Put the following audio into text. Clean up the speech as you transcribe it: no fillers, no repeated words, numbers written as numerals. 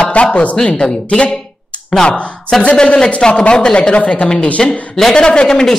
आपका personal interview, ठीक है। नाउ सबसे पहले तो let's talk about the letter of recommendation. Letter of recommendation.